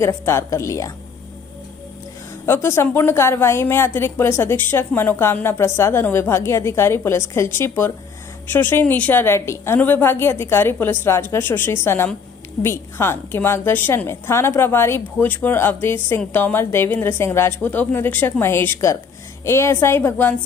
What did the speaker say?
गिरफ्तार कर लिया। उक्त संपूर्ण कार्रवाई में अतिरिक्त पुलिस अधीक्षक मनोकामना प्रसाद, अनुविभागीय अधिकारी पुलिस खिलचीपुर सुश्री निशा रेड्डी, अनुविभागीय अधिकारी पुलिस राजगढ़ सुश्री सनम बी खान के मार्गदर्शन में थाना प्रभारी भोजपुर अवधेश सिंह तोमर, देवेंद्र सिंह राजपूत, उप निरीक्षक महेश गर्ग, ASI भगवान।